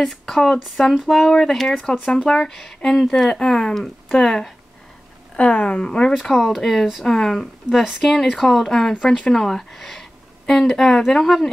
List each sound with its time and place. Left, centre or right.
0.0 s speech: centre
5.4 s speech: left
6.2 s speech: centre
9.0 s speech: left
9.3 s speech: centre